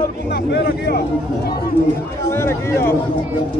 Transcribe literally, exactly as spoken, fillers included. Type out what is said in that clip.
Todo mundo na feira aqui, ó. Galera aqui, ó.